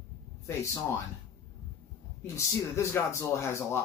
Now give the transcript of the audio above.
Face on, you can see that this Godzilla has a lot